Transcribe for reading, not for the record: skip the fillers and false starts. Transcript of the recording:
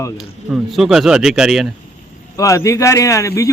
શું કહેશો અધિકારીઓને? તો અધિકારી અને બીજું.